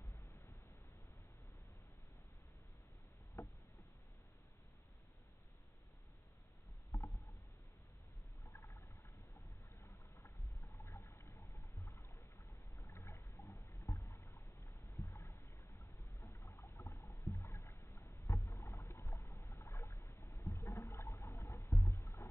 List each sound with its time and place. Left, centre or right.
6.9 s rowboat: left
8.5 s a sound: left
9.8 s boat: left
16.2 s a sound: left
17.4 s rowboat: left
18.2 s rowboat: left
18.5 s rowboat: left
20.7 s a sound: left
21.6 s music: left
21.9 s music: left